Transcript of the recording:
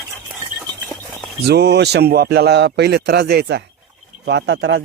जो शंभू आपल्याला पहिले त्रास द्यायचा तो आता त्रास.